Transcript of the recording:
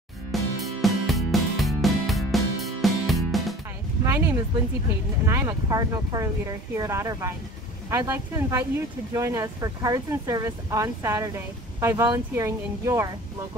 Hi, my name is Lindsay Payton, and I am a Cardinal Corps leader here at Otterbein. I'd like to invite you to join us for Cards in Service on Saturday by volunteering in your local